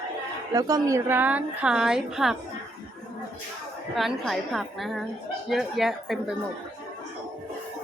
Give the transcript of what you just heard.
แล้วก็มีร้านขายผัก ร้านขายผักนะคะ เยอะแยะเต็มไปหมด